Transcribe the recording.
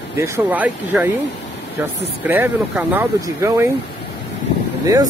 Deixa o like já aí, já se inscreve no canal do Digão, hein? Beleza?